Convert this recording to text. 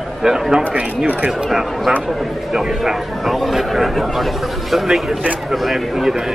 Ja. Dan krijg je een nieuw resultaat van water, dan moet je dezelfde straal van met. Dat is een beetje de essentie wat we eigenlijk hier.